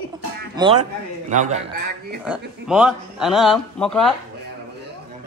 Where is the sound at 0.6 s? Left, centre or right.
Centre.